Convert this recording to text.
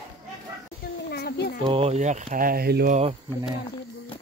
তো ইয়াত খাই আহিলোঁ আৰু মানে।